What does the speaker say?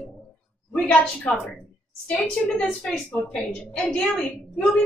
We got you covered. Stay tuned to this Facebook page, and daily we'll be